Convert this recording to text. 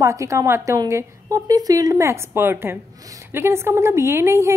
बाकी काम आते होंगे, वो अपनी फील्ड में एक्सपर्ट हैं। लेकिन इसका मतलब ये नहीं है।